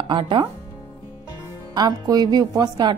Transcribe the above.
आटा। आप कोई भी उपवास का।